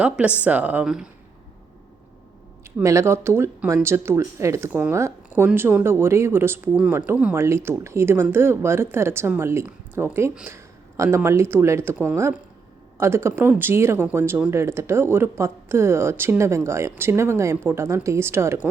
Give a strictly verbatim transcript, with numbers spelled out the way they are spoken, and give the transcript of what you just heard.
Plus மிளகாத்தூள், மஞ்சத்தூள் எடுத்துக்கோங்க. கொஞ்சோண்டு ஒரே ஒரு ஸ்பூன் மட்டும் மல்லித்தூள். இது வந்து வறுத்தரைச்ச மல்லி. ஓகே, அந்த மல்லித்தூள் எடுத்துக்கோங்க. அதுக்கப்புறம் ஜீரகம் கொஞ்சோண்டு எடுத்துகிட்டு ஒரு பத்து சின்ன வெங்காயம். சின்ன வெங்காயம் போட்டால் தான் டேஸ்ட்டாக இருக்கும்.